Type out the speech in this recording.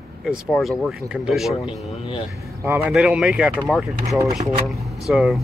As far as a working condition one. Yeah. And they don't make aftermarket controllers for them, so.